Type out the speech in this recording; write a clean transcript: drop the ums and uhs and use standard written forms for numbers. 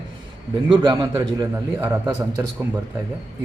ಬೆಂಗಳೂರು ಗ್ರಾಮಾಂತರ ಜಿಲ್ಲೆಯಲ್ಲಿ ಆ ರಥ ಸಂಚರಿಸ್ಕೊಂಡು ಬರ್ತಾ ಇದೆ.